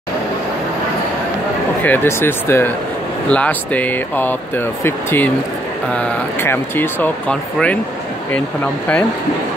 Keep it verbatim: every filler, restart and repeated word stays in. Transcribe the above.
Okay, this is the last day of the fifteenth uh, CamTESOL conference in Phnom Penh.